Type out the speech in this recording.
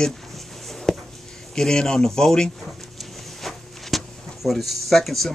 Get in on the voting for the second.